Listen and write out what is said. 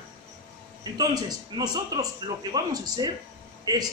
Entonces, nosotros lo que vamos a hacer es